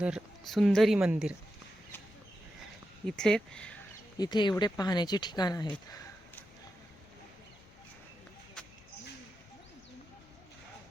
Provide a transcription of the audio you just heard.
सुंदरी मंदिर. इथे एवढे पाहण्याचे ठिकाण आहेत.